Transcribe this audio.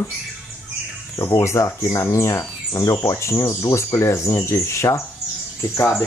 Eu vou usar aqui no meu potinho 2 colherzinhas de chá, que cabe.